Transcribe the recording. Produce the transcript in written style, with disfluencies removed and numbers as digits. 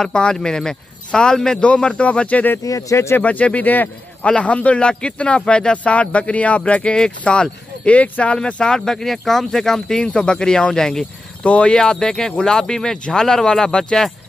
4-5 महीने में। साल में 2 मरतबा बच्चे देती हैं, 6-6 बच्चे भी दें। अल्हम्दुलिल्लाह कितना फ़ायदा। 60 बकरियां आप रखें एक साल में 60 बकरियां, कम से कम 300 बकरियां हो जाएंगी। तो ये आप देखें गुलाबी में झालर वाला बच्चा है।